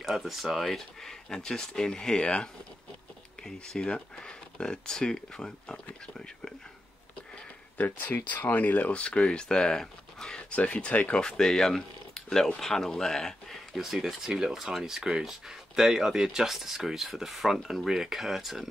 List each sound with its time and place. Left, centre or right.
0.0 s speech: centre
0.7 s speech: centre
3.5 s speech: left
7.7 s speech: left
8.9 s speech: left
10.5 s speech: left
11.1 s speech: centre
13.7 s speech: centre